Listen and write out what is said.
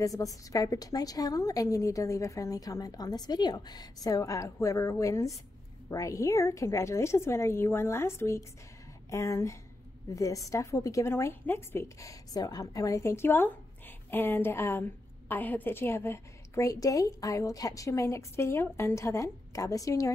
Visible subscriber to my channel, and you need to leave a friendly comment on this video. So whoever wins right here, congratulations winner, you won last week's, and this stuff will be given away next week. So I want to thank you all, and I hope that you have a great day. I will catch you in my next video. Until then, God bless you and yours.